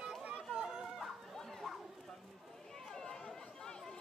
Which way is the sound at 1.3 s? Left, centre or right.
Centre.